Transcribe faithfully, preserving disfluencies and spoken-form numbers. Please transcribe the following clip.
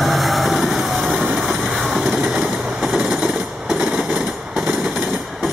(no speech)